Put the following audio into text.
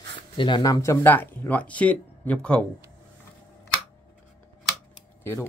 Đây là nam châm đại loại xịn nhập khẩu. Chế độ.